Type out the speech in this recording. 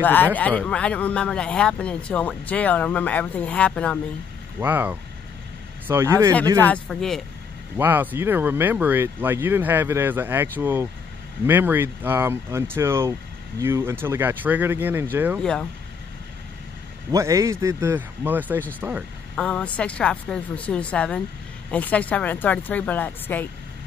But I didn't remember that happening until I went to jail, and I remember everything happened on me. Wow. So you I was hypnotized to forget. Wow. So you didn't remember it, like you didn't have it as an actual memory until it got triggered again in jail? Yeah. What age did the molestation start? Sex trafficking from 2 to 7, and sex trafficking at 33, but I escaped.